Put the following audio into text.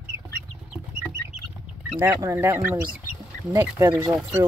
And that one and that one with his neck feathers all frilled.